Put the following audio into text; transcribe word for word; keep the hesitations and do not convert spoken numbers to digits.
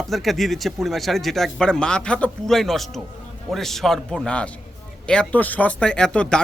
আপনাদেরকে দিয়ে দিচ্ছে পূর্ণিমা শাড়ি, যেটা একবারে মাথা তো পুরাই নষ্ট, ওরে সর্বনাশ, এত সস্তায় এত দাম।